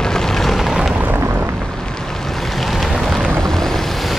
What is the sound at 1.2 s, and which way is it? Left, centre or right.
Vehicle, right.